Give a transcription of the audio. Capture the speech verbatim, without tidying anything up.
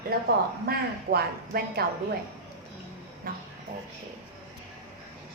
แล้วก็มากกว่าแว่นเก่าด้วย เนาะโอเค